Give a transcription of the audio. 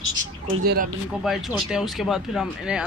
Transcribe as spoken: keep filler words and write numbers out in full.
कुछ देर अब इनको बाहर छोड़ते हैं, उसके बाद फिर हम इन्हें।